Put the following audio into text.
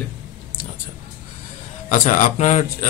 আচ্ছা আচ্ছা, আপনার